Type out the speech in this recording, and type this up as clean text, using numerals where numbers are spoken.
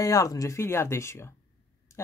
Yardımcı fiil yer değişiyor.